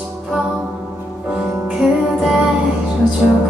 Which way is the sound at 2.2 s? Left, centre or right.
Centre.